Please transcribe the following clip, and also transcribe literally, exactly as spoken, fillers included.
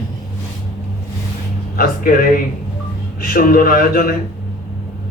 আজকের এই সুন্দর আয়োজনে।